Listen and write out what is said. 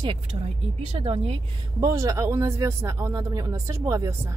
Śnieg wczoraj i piszę do niej, Boże, a u nas wiosna, a ona do mnie, u nas też była wiosna.